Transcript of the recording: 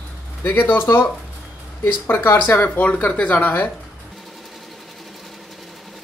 देखिए दोस्तों, इस प्रकार से हमें फोल्ड करते जाना है।